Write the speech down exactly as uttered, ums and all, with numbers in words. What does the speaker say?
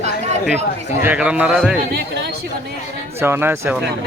ఇంకెక్కడ ఉన్నారా రే? Seven seven.